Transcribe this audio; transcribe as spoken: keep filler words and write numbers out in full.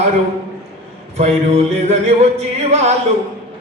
Fire లేదని వచ్చి వాళ్ళు.